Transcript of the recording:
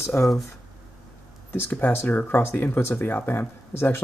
Of this capacitor across the inputs of the op-amp is actually